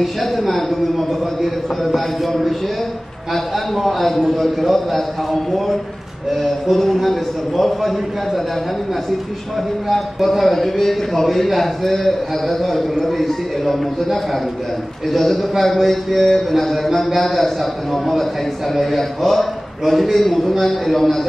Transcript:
معیشت مردم ما بخواد گرفتار برجام بشه، قطعا ما از مذاکرات و از تعامل خودمون هم استقبال خواهیم کرد و در همین مسیر پیش خواهیم رفت. با توجه به اینکه تا به این لحظه حضرت آیت الله رئیسی اعلام موضع نفرمودن، اجازه بفرمایید که به نظر من بعد از ثبت نام‌ها و تایید صلاحیت‌ها راجع به این موضوع من اعلام نظر.